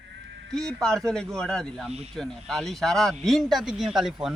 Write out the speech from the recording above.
কি পার্সেল এগু অর্ডার দিলাম, বুঝছো নি? খালি সারা দিনটা তিন খালি ফোন।